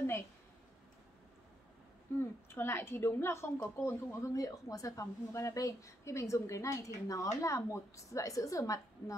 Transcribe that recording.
Này. Còn lại thì đúng là không có cồn, không có hương liệu, không có xà phòng, không có paraben. Khi mình dùng cái này thì nó là một loại sữa rửa mặt.